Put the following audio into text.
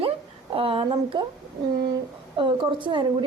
നമുക്ക് കുറച്ച് നേരം കൂടി.